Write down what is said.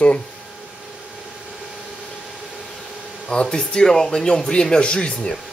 Тестировал на нем время жизни.